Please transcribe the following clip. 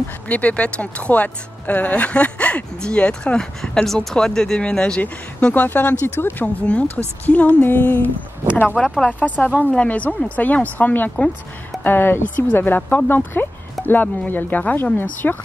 Les pépettes ont trop hâte d'y être. Elles ont trop hâte de déménager. Donc on va faire un petit tour et puis on vous montre ce qu'il en est. Alors voilà pour la face avant de la maison. Donc ça y est, on se rend bien compte. Ici vous avez la porte d'entrée. Là, bon, il y a le garage, hein, bien sûr.